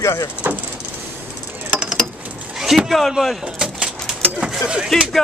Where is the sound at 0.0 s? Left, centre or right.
Left.